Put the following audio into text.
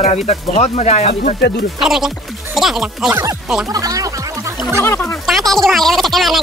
अभी तक बहुत मजा आया, अभी तक दूर।